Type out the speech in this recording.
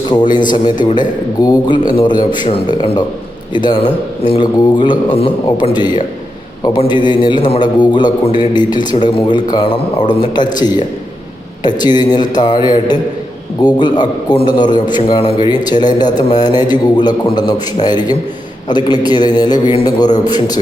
Scroll ചെയ്യുന്ന സമയത്ത് ഇവിടെ ഗൂഗിൾ എന്ന് പറഞ്ഞ ഓപ്ഷൻ ഉണ്ട്, കണ്ടോ? ഇതാണ്. നിങ്ങൾ ഗൂഗിൾ ഒന്ന് ഓപ്പൺ ചെയ്യുക. ഓപ്പൺ ചെയ്ത് കഴിഞ്ഞാൽ നമ്മുടെ ഗൂഗിൾ അക്കൗണ്ടിന്റെ ഡീറ്റെയിൽസ് ഇവിടെ മുകളിൽ കാണാം. അവിടെ ഒന്ന് ടച്ച് ചെയ്യുക. ടച്ച് ചെയ്ത് കഴിഞ്ഞാൽ താഴെയായിട്ട് ഗൂഗിൾ അക്കൗണ്ട് എന്ന് പറഞ്ഞ ഓപ്ഷൻ കാണാൻ കഴിയും. ചിലതിന്റെ അകത്ത് manage Google account എന്ന ഓപ്ഷൻ ആയിരിക്കും. അത് ക്ലിക്ക് ചെയ്ത് കഴിഞ്ഞാൽ വീണ്ടും കുറേ ഓപ്ഷൻസ്.